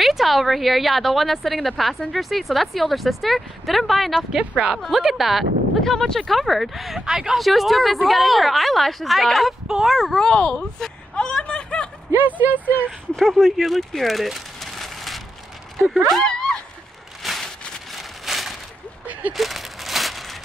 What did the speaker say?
Rita over here, yeah, the one that's sitting in the passenger seat. So that's the older sister. Didn't buy enough gift wrap. Hello. Look at that. Look how much it covered. I got She was too busy getting her eyelashes done. I got 4 rolls. Oh my God. Yes, yes, yes. No, like you're looking at it.